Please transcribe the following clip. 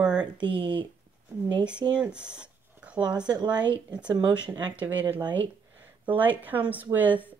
For the NaSience closet light, it's a motion activated light. The light comes with